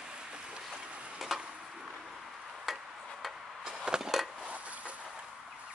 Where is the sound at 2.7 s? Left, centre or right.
Centre.